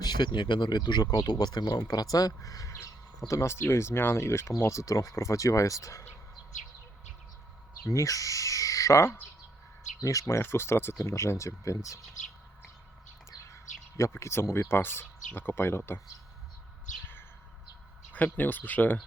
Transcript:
Świetnie generuje dużo kodu, ułatwia moją pracę. Natomiast ilość zmian, ilość pomocy, którą wprowadziła, jest niższa niż moja frustracja tym narzędziem, więc ja póki co mówię pas dla Copilota. Chętnie usłyszę.